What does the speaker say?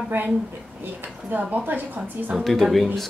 Brand, the bottle actually consists of I think the wings.